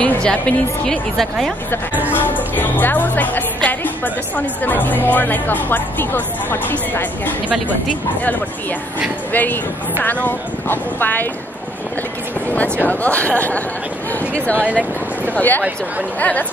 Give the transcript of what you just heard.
Japanese के अरे izakaya? Izakaya. That was like aesthetic, but this one is gonna be more like a bhattiko bhatti style. क्या। Nepali Bhatti? Nepali Bhatti, yeah. Very सानो, occupied, अलिक किची किची मान्छे भएको। ठिकै छ, I like त्यस्तो खालको भाइब्सहरू पनि। Yeah, that's.